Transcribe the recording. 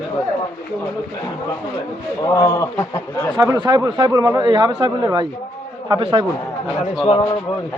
সাইফুল, সাইফুল, সাইফুল মানে এই হাফেজ সাইফুলের ভাই, হাফেজ সাইফুল।